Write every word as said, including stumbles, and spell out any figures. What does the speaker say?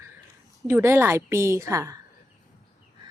อยู่ได้หลายปีค่ะ